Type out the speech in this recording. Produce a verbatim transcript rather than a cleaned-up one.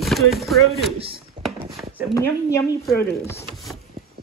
Good produce. Some yummy, yummy produce.